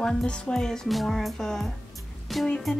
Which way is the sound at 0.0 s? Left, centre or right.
Centre.